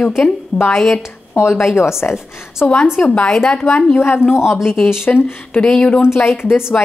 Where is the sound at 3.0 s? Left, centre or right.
Centre.